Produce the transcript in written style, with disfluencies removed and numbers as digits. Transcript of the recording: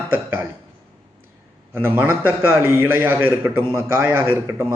தக்காளி, அந்த மணத்தக்காளி இலையாக இருக்கட்டும், காயாக இருக்கட்டும்,